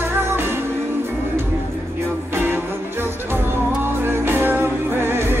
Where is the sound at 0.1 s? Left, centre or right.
Right.